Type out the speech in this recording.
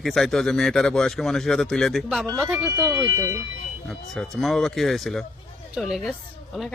কি চাইতো যে মেয়েটারে বয়স্ক মানুষের হাতে তুলে দিই? বাবা মা থাকলে তো হইতোই। আচ্ছা আচ্ছা, মা বাবা কি হয়েছিল? চলে গেছে অনেক।